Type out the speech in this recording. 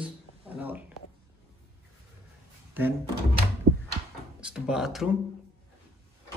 And all. Then it's the bathroom.